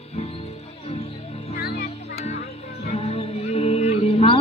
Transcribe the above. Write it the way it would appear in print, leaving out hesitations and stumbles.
গায়ের।